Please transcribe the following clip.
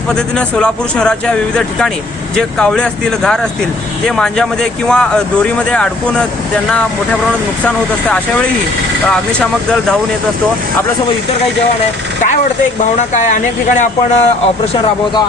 पद्धतीने सोलापूर शहराच्या विविध ठिकाणी जे कावळे असतील, घार असतील, ते मांजामध्ये किंवा दोरीमध्ये अडकून त्यांना मोठ्या प्रमाणात नुकसान होत असतं. अशा वेळीही अग्निशामक दल धावून येत असतो. आपल्यासोबत इतर काही जवान आहे. काय वाटतं, एक भावना काय? अनेक ठिकाणी आपण ऑपरेशन राबवतो.